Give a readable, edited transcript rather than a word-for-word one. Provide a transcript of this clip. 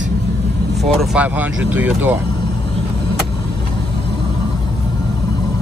400 to 500 to your door.